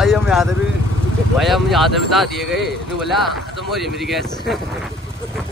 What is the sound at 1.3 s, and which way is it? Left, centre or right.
Speech, centre.